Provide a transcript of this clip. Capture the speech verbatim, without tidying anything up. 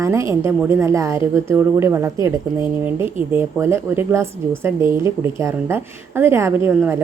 ഞാൻ എന്റെ മുടി നല്ല ആരോഗ്യത്തോടു കൂടി വളർത്തിയെടുക്കുന്നതിന് വേണ്ടി ഇതേപോലെ ഒരു glass juice daily കുടിക്കാറുണ്ട്. അത് രാവിലെ ഒന്നുമല്ല.